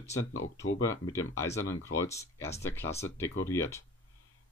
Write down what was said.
17. Oktober mit dem Eisernen Kreuz erster Klasse dekoriert.